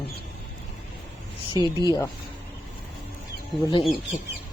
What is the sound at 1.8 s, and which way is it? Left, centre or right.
Speech, centre.